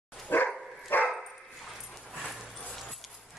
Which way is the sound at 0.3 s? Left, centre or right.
Left.